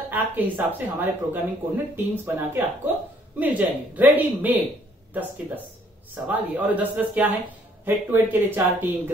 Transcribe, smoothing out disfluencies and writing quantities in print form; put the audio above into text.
App के हिसाब से हमारे प्रोग्रामिंग कोड ने टीम्स बना के आपको मिल जाएंगे रेडीमेड 10 के 10। सवाल ये, और 10 10 क्या है? Head to head के लिए 4 टीम,